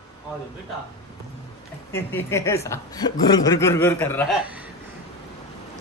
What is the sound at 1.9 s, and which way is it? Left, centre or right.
Speech, centre.